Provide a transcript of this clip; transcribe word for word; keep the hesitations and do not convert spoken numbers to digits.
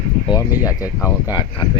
เพราะว่าไม่อยากจะเอาอากาศอัดไว้